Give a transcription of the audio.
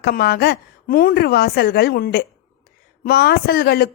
பக்கமாக 3 வாசல்கள் உண்டு. வாசல்களுக்கு.